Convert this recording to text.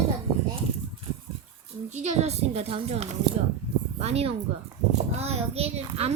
찢어졌는데. 찢어졌으니까 다음 장은 넘겨. 많이 넘겨. 어, 여기에도. 안.